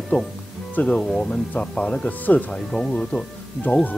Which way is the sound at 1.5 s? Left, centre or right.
Left.